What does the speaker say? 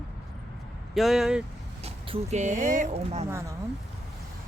12개에 5만원.